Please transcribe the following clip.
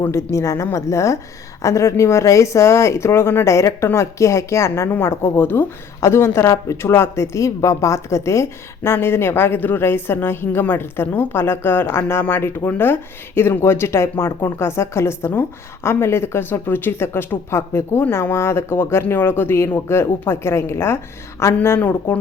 ಇಟ್ಕೊಂಡಿದ್ನಿ ನಾನು ಮೊದ್ಲು. ಅಂದ್ರೆ ನೀವು ರೈಸ ಇದ್ರೊಳಗನ ಡೈರೆಕ್ಟನು ಅಕ್ಕಿ ಹಾಕಿ ಅನ್ನನೂ ಮಾಡ್ಕೋಬೋದು. ಅದು ಒಂಥರ ಚಲೋ ಆಗ್ತೈತಿ ಬಾತ್ಗತೆ. ನಾನು ಇದನ್ನು ಯಾವಾಗಿದ್ರು ರೈಸನ್ನು ಹಿಂಗೆ ಮಾಡಿರ್ತಾನು. ಪಾಲಕ್ ಅನ್ನ ಮಾಡಿಟ್ಕೊಂಡು ಇದನ್ನು ಗೊಜ್ಜು ಟೈಪ್ ಮಾಡ್ಕೊಂಡು ಕಾಸ ಕಲಿಸ್ತಾನು. ಆಮೇಲೆ ಇದಕ್ಕೆ ಸ್ವಲ್ಪ ರುಚಿಗೆ ತಕ್ಕಷ್ಟು ಉಪ್ಪು ಹಾಕಬೇಕು. ನಾವು ಅದಕ್ಕೆ ಒಗ್ಗರಣೆ ಒಳಗದು ಏನು ಉಪ್ಪು ಹಾಕಿರಂಗಿಲ್ಲ. ಅನ್ನ ನೋಡ್ಕೊಂಡು.